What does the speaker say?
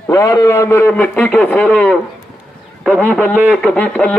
वाह रे वाह मेरे मिट्टी के शेरों, कभी बल्ले कभी थल्ले।